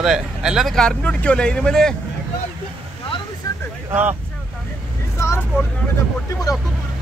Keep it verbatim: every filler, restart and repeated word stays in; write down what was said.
അതെ, അല്ലാതെ കറണ്ട് പിടിക്കോ ലൈനുമല്? ആ. ഈ സാധനം പൊ- പിന്നെ പൊട്ടി.